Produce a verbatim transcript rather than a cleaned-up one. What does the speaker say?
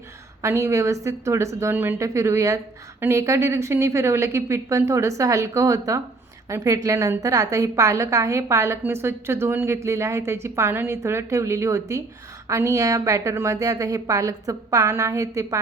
आणि व्यवस्थित थोडंसं दोन मिनटं फिरवूयात. आणि एका डिरेक्शननी फिरवलं की पीठ पण थोडंसं हलकं होतं. आणि फेटल्यानंतर आता ही पालक आहे, पालक मी स्वच्छ धुवून घेतलेली आहे, त्याची पानं निथळत ठेवलेली होती. आणि या बॅटरमध्ये आता हे पालकचं पान आहे ते पान.